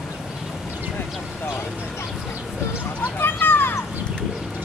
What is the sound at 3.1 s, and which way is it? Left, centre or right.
Vehicle, left.